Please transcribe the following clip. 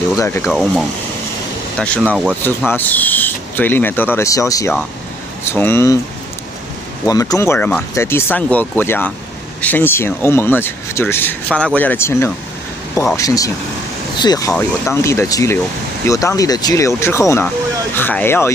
留在这个欧盟。但是呢，我从他嘴里面得到的消息啊，从我们中国人嘛，在第三国国家申请欧盟的，就是发达国家的签证不好申请，最好有当地的居留，有当地的居留之后呢，还要。